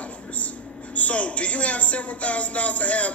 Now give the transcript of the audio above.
So do you have several thousand dollars to have?